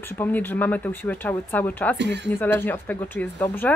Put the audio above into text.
Przypomnieć, że mamy tę siłę cały, cały czas, niezależnie od tego, czy jest dobrze.